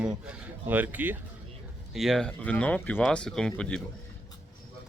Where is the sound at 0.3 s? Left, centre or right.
Right.